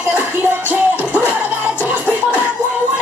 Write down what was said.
Like you don't care. But all I gotta do is people 911.